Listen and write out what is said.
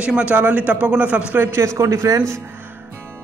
మా ఛానల్ని తప్పకుండా సబ్స్క్రైబ్ చేసుకోండి ఫ్రెండ్స్.